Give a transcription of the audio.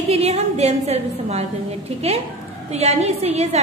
के लिए हम देमसेल्फ इस्तेमाल करेंगे, ठीक है। तो यानी इससे ये।